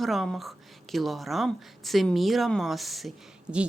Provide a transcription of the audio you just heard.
Кілограм – це міра маси.